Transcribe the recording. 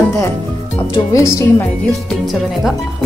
है। अब जो भी स्टीम आएगी उस स्टीम से बनेगा।